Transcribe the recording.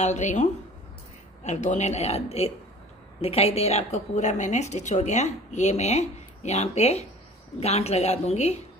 डाल रही हूँ और दोनों दिखाई दे रहा है आपको, पूरा मैंने स्टिच हो गया। ये मैं यहाँ पे गांठ लगा दूंगी।